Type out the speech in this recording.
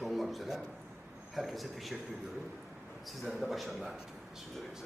Olmak üzere herkese teşekkür ediyorum. Sizlere de başarılar diliyorum. Şimdilik.